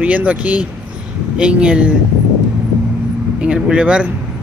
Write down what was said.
Construyendo aquí en el bulevar.